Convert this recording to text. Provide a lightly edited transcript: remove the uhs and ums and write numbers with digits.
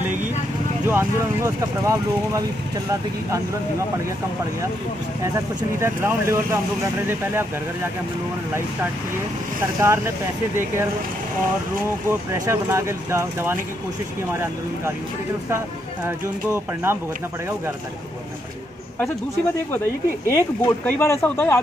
मिलेगी। जो आंदोलन हुआ उसका प्रभाव लोगों में भी चल रहा था कि आंदोलन धीमा पड़ गया, कम पड़ गया, ऐसा कुछ नहीं था। ग्राउंड लेवल पर हम लोग लड़ रहे थे पहले, अब घर घर जाके हम लोगों ने लड़ाई स्टार्ट की है। सरकार ने पैसे देकर और लोगों को प्रेशर बना के दबाने की कोशिश की हमारे आंदोलनकारियों को, लेकिन उसका जो उनको परिणाम भुगतना पड़ेगा वो 11 तारीख को भुगतना पड़ेगा। अच्छा, दूसरी बात एक बताइए कि एक वोट, कई बार ऐसा होता है।